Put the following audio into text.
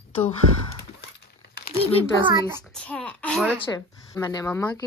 तो दीदी बहुत अच्छे। बहुत अच्छे। मैंने मम्मा के।